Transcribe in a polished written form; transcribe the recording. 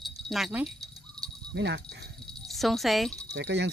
หนักไหม ไม่หนัก สงสัย แต่ก็ยัง